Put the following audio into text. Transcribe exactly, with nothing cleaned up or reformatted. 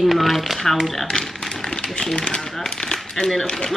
In my powder, washing powder. And then I've got my